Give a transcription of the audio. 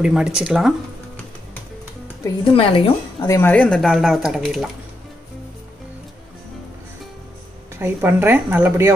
இப்படி மடிச்சுக்கலாம். இப்போ இது மேலேயும் அதே மாதிரி அந்த டால்டாவை தடவிடலாம். ட்ரை பண்ணுறேன், நல்லபடியாக.